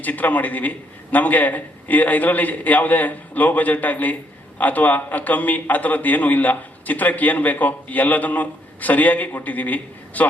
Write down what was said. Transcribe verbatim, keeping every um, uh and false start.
ಚಿತ್ರ ಮಾಡಿದ್ದೀವಿ. ನಮಗೆ ಇದರಲ್ಲಿ ಯಾವುದೇ ಲೋ ಬಜೆಟ್ ಆಗಲಿ ಅಥವಾ ಕಮ್ಮಿ ಆ ಥರದ್ದು ಏನೂ ಇಲ್ಲ. ಚಿತ್ರಕ್ಕೆ ಏನು ಬೇಕೋ ಎಲ್ಲದನ್ನು ಸರಿಯಾಗಿ ಕೊಟ್ಟಿದ್ದೀವಿ. ಸೊ.